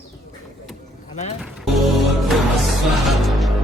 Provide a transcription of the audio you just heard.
అన్నా.